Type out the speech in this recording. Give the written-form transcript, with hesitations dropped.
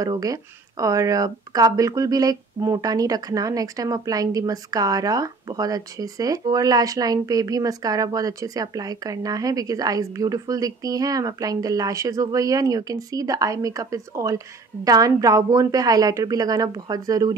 करोगे और का बिल्कुल भी लाइक मोटा नहीं रखना। Next time applying the mascara बहुत अच्छे से। Lower lash line पे भी मस्कारा बहुत अच्छे से अप्लाई करना है because eyes beautiful दिखती हैं। I am applying the lashes over here and you can see the eye makeup is all done. Brow bone पे हाईलाइटर भी लगाना बहुत ज़रूरी।